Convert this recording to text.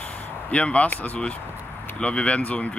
Irgendwas, also ich glaube, wir werden so einen